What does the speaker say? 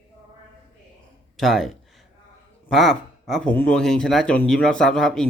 ใช่ พระผงดวงเฮงชนะจนยิ้มรับทรัพย์นะครับอีก